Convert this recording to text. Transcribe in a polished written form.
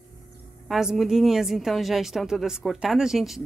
As mudinhas, então, já estão todas cortadas. A gente